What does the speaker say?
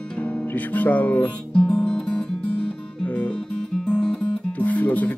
Když psal tu filozofickou.